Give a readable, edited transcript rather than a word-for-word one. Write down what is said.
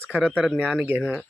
खरं तर ज्ञान घेणं.